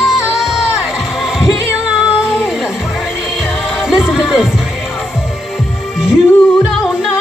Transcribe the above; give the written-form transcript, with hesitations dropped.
He alone. Listen to this. You don't know.